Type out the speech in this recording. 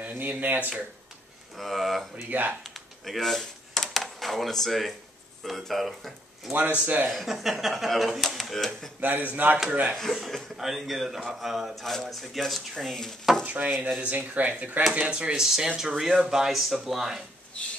I need an answer. What do you got? I got, I Want to Say for the title. Want to Say. Yeah. That is not correct. I didn't get a title. I said guess Train. Train, that is incorrect. The correct answer is Santeria by Sublime.